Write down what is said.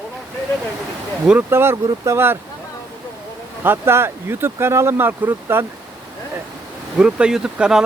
Grupta var, grupta var. Hatta YouTube kanalım var gruptan. Grupta YouTube kanalım.